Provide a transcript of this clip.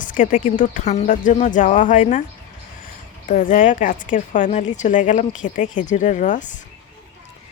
খেতে, কিন্তু ঠান্ডার জন্য যাওয়া হয় না। তো যাই হোক, আজকের ফাইনালি চলে গেলাম খেতে খেজুরের রস।